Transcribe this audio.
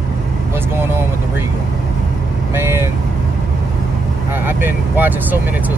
What's going on with the Regal? Man, I've been watching so many